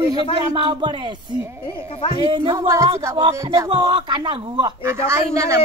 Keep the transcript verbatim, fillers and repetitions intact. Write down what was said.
Hĩndĩ ya maomboreci. Ĩ, nĩguo woka- nĩguo woka naguo. Aina na.